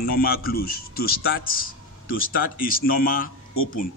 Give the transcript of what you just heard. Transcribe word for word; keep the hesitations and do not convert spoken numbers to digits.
Normal close. To start, to start is normal open.